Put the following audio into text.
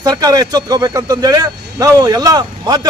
ಸರ್ಕಾರ ಎಚ್ಚೆತ್ಕೋಬೇಕಂತಂದೇಳಿ ನಾವು ಎಲ್ಲ ಮಾಧ್ಯಮ.